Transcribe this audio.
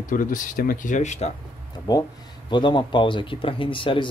Leitura do sistema que já está, tá bom? Vou dar uma pausa aqui para reinicializar.